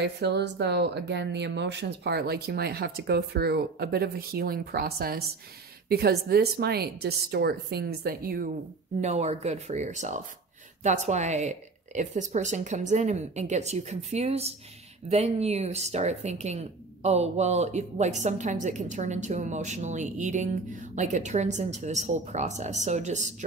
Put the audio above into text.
I feel as though, again, the emotions part, like you might have to go through a bit of a healing process because this might distort things that you know are good for yourself. That's why if this person comes in and gets you confused, then you start thinking, oh, well, like sometimes it can turn into emotionally eating, like it turns into this whole process. So just